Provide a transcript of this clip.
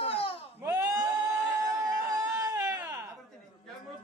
ಬರ್ತೀನಿ.